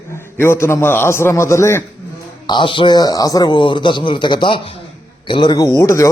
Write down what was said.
ಇವತ್ತು ನಮ್ಮ ಆಶ್ರಮದಲ್ಲಿ ಆಶ್ರಯ ವೃದ್ಧಾಶ್ರಮದಲ್ಲಿರ್ತಕ್ಕಂಥ ಎಲ್ಲರಿಗೂ ಊಟದ.